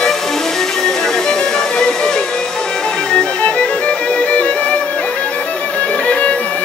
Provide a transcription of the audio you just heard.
(no speech)